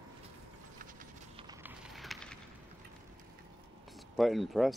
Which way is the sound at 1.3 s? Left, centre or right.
Centre.